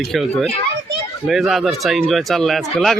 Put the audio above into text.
खेळतोय. लय आदर्शचा एन्जॉय चाललाय आजकाल.